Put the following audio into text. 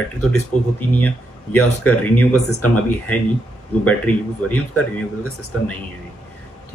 Battery तो dispose होती नहीं है, या उसका रिन्यू का सिस्टम अभी है नहीं, जो बैटरी यूज़ हो रही है उसका रिन्यूएबल का सिस्टम नहीं है।